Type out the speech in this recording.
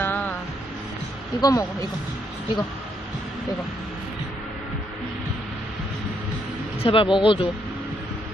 이거 먹어, 이거. 이거. 이거. 제발 먹어줘.